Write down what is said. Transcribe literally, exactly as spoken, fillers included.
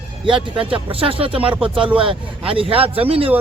या ठिकाणच्या प्रशासनाच्या मार्फत चालू आहे आणि ह्या जमिनीवर.